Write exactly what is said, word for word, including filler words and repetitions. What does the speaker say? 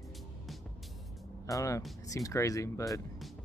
I don't know, it seems crazy, but.